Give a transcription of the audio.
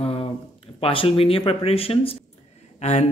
partial veneer preparations. And